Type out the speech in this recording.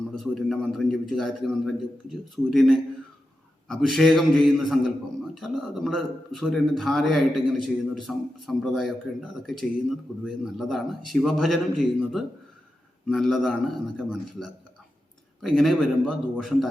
നമ്മൾ സൂര്യന്റെ മന്ത്രം ജപിച്ച്, ഗായത്രി മന്ത്രം ജപിച്ച് സൂര്യനെ അഭിഷേകം ചെയ്യുന്ന സങ്കല്പം വെച്ചാൽ നമ്മൾ സൂര്യനെ ധാരയായിട്ട് ഇങ്ങനെ ചെയ്യുന്നൊരു സമ്പ്രദായമൊക്കെ ഉണ്ട്. അതൊക്കെ ചെയ്യുന്നത് പൊതുവേ നല്ലതാണ്. ശിവഭജനം ചെയ്യുന്നത് നല്ലതാണ് എന്നൊക്കെ മനസ്സിലാക്കുക. അപ്പം ഇങ്ങനെ വരുമ്പോൾ ദോഷം.